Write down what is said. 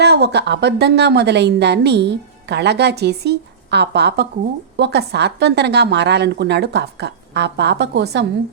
ఒక అబద్ధంగా మొదలైన దాన్ని కళగా చేసి ఆ పాపకు ఒక సాత్వంతనగా మారాలనుకున్నాడు కాఫ్కా. ఆ పాప కోసం.